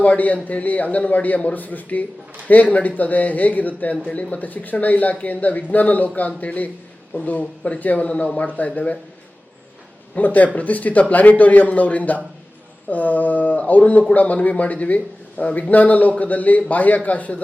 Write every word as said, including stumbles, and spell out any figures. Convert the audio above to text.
ಅಂಗನವಾಡಿ ಅಂಥೇಳಿ ಅಂಗನವಾಡಿಯ ಮರುಸೃಷ್ಟಿ ಹೇಗೆ ನಡೀತದೆ, ಹೇಗಿರುತ್ತೆ ಅಂತೇಳಿ, ಮತ್ತು ಶಿಕ್ಷಣ ಇಲಾಖೆಯಿಂದ ವಿಜ್ಞಾನ ಲೋಕ ಅಂತೇಳಿ ಒಂದು ಪರಿಚಯವನ್ನು ನಾವು ಮಾಡ್ತಾ ಇದ್ದೇವೆ. ಮತ್ತು ಪ್ರತಿಷ್ಠಿತ ಪ್ಲಾನಿಟೋರಿಯಂನವರಿಂದ ಅವರನ್ನು ಕೂಡ ಮನವಿ ಮಾಡಿದ್ದೀವಿ. ಆ, ವಿಜ್ಞಾನ ಲೋಕದಲ್ಲಿ ಬಾಹ್ಯಾಕಾಶದ.